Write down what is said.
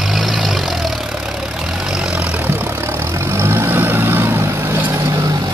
(no speech)